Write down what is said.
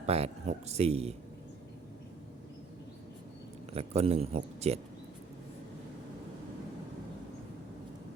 864 แล้วก็ 167